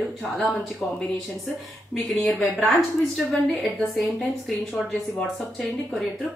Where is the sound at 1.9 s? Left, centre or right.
Centre.